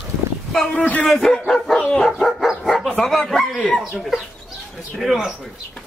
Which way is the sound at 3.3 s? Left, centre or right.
Centre.